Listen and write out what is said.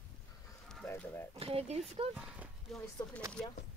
برده برده. گریسی کن. یا استوپنه بیا.